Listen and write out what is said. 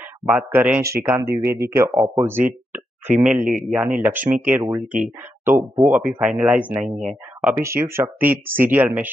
बात करें श्रीकांत द्विवेदी के opposite female lead यानी लक्ष्मी के रोल की, तो वो अभी फाइनलाइज नहीं है। अभी शिव शक्ति सीरियल में।